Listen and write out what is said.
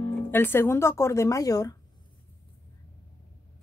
El segundo acorde mayor.